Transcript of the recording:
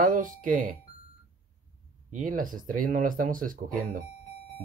Que. Y las estrellas no las estamos escogiendo.